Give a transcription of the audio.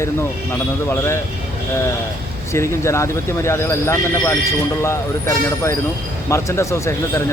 നടന്നത്. വളരെ ശരിക്കും ജനാധിപത്യ മര്യാദകളെല്ലാം തന്നെ പാലിച്ചുകൊണ്ടുള്ള ഒരു തെരഞ്ഞെടുപ്പായിരുന്നു മർച്ചന്റ് അസോസിയേഷന്റെ തെരഞ്ഞെടുപ്പ്.